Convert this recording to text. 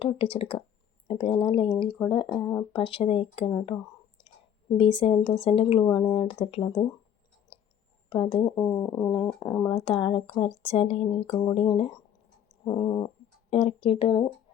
ഒട്ടിച്ചെടുക്കുക. അപ്പോൾ ഞാൻ ആ ലൈനിൽ കൂടെ പശ തേക്കണം കേട്ടോ. B7000 glue ആണ് ഞാൻ എടുത്തിട്ടുള്ളത്. അപ്പോൾ അത് ഇങ്ങനെ നമ്മൾ താഴേക്ക് വരച്ച ലൈനിലേക്കും കൂടി ഇങ്ങനെ ഇറക്കിയിട്ടാണ്.